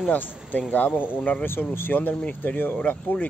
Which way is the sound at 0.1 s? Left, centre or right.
Left.